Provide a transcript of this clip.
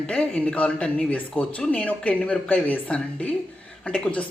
అంటే ఎన్ని కావాలంటే అన్నీ వేసుకోవచ్చు. నేను ఒక ఎండుమిరపకాయ వేసానండి, అంటే కొంచెం.